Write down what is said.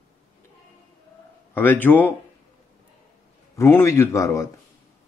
હવે જો ઋણ વિદ્યુત ભાર હોત.